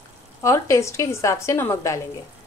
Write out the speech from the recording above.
और टेस्ट के हिसाब से नमक डालेंगे।